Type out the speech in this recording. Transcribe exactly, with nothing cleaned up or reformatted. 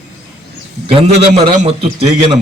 ಗಂಧದ ಮರ ಮತ್ತು ತೇಗಿನ.